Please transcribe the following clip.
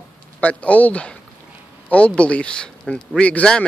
But old beliefs and re-examine.